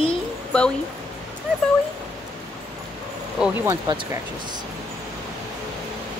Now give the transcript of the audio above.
Bowie. Hi, Bowie. Oh, he wants butt scratches.